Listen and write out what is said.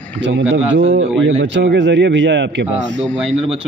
अच्छा, मतलब जो ये बच्चों के ज़रिए भेजा है आपके पास? हाँ, दो माइनर बच्चों।